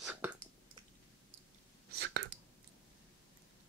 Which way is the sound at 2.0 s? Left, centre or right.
Right.